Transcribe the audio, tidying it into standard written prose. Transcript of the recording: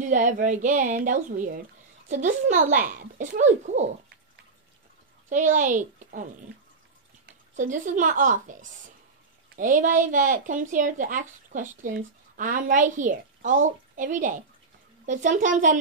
Do that ever again. That was weird. So this is my lab. It's really cool. So you're like, so this is my office. Anybody that comes here to ask questions, I'm right here every day. But sometimes I'm